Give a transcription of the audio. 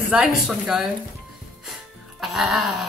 Design ist schon geil. Ah.